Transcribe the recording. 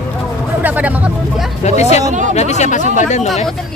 Udah pada makan belum sih ya? Berarti siap pasang badan dong ya?